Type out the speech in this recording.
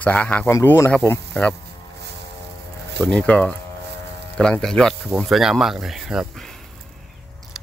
ษาหาความรู้นะครับผมนะครับ ตัวนี้ก็ กำลังแตกยอดครับผมสวยงามมากเลยนะครับ